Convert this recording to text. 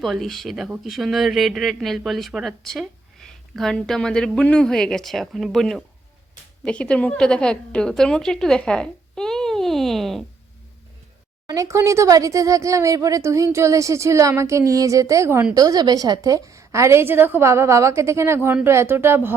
Polish, দেখো কি সুন্দর red red nail polish পরাচ্ছে। ঘন্টা আমাদের বুনু হয়ে গেছে এখন, বুনু। দেখি তোর মুখটা দেখা একটু, তোর মুখটা একটু দেখায়। অনেকক্ষণই তো বাড়িতে থাকলাম, এরপরে তুহিন চলে এসেছিল আমাকে নিয়ে যেতে, ঘন্টও যাবে সাথে। আর এই যে দেখো বাবা, বাবাকে দেখে না ঘন্ট এতটা।